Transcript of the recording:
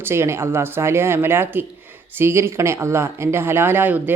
ചെയ്യണേ അല്ലാ. സാലിഹായ അമലാക്കി സ്വീകരിക്കണേ അല്ലാ. എന്റെ ഹലാലായ.